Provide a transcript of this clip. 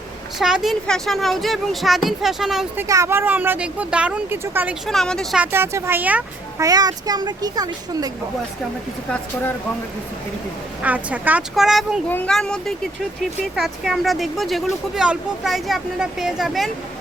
স্বাধীন ফ্যাশন হাউসে এবং স্বাধীন ফ্যাশন হাউস থেকে আবারও আমরা দেখব দারুণ কিছু কালেকশন। আমাদের সাথে আছে ভাইয়া। ভাইয়া, আজকে আমরা কি কালেকশন দেখব? আপু, আজকে আমরা কিছু কাজ করার গঙ্গা কিছু থ্রি পিস। আচ্ছা, কাজ করা এবং গঙ্গার মধ্যে কিছু থ্রি পিস আজকে আমরা দেখব, যেগুলো খুবই অল্প প্রাইজে আপনারা পেয়ে যাবেন।